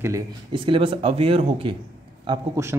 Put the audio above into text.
इसके लिए बस अवेयर होके आपको क्वेश्चन।